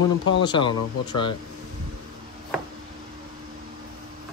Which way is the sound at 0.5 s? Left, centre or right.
Centre.